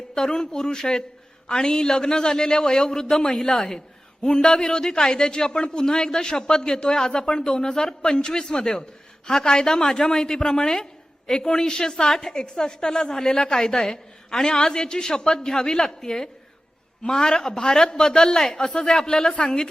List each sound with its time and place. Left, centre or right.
0.1 s a woman's voice: centre